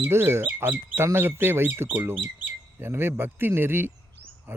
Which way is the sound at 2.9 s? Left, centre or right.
Right.